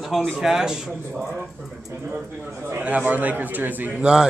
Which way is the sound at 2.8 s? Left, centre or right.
Right.